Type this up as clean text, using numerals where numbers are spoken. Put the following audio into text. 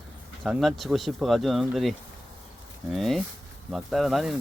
장난치고 싶어가지고 놈들이, 에이? 막 따라다니는.